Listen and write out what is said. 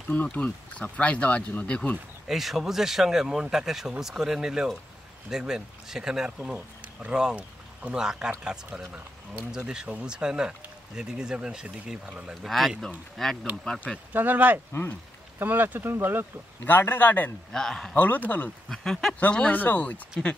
নতুন নতুন সারপ্রাইজ দেওয়ার জন্য। দেখুন, এই সবুজের সঙ্গে মনটাকে সবুজ করে নিলেও দেখবেন সেখানে আর কোনো রং, কোনো আকার কাজ করে না। মন যদি সবুজ হয় না, যেদিকে যাবেন সেদিকেই ভালো লাগবে। একদম একদম পারফেক্ট। চন্দন ভাই, কেমন লাগছে তুমি বলো একটু। গার্ডেন গার্ডেন, হলুদ হলুদ, সবুজ সবুজ।